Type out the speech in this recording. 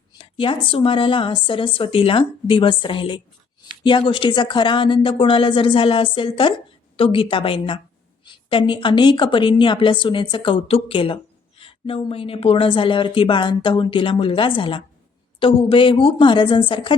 याच सुमाराला सरस्वतीला दिवस राहिले. या गोष्टीचा खरा आनंद कोणाला जर झाला असेल तर तो गीताबाईंना. त्यांनी अनेक परींनी आपल्या सुनेचं कौतुक केलं. 9 महिने पूर्ण झाल्यावर ती बाळंत होऊन तिला मुलगा झाला. तो हुबेहूब महाराजांसारखा.